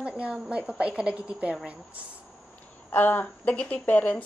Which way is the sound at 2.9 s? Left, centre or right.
Left.